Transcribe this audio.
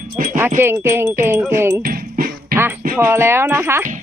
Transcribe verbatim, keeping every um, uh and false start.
อ่ะเก่งเก่งเก่งเก่ง อ่ะพอแล้วนะคะ